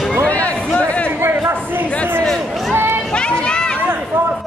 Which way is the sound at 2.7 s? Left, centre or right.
Right.